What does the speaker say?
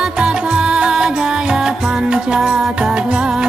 Tattva Jaya Pancha Tattva.